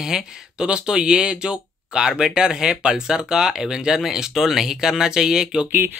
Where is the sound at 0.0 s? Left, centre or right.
Centre.